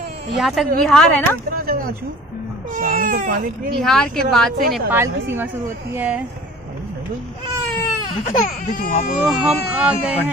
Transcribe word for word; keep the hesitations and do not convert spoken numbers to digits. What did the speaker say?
यहाँ तक बिहार है ना, बिहार के बाद से नेपाल की सीमा शुरू होती है। वो हम आ गए हैं।